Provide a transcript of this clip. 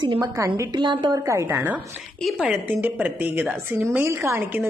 Cinema കണ്ടിട്ടില്ലാത്തവർക്കായിട്ടാണ് ഈ പഴത്തിന്റെ പ്രത്യേകത. സിനിമയിൽ കാണിക്കുന്ന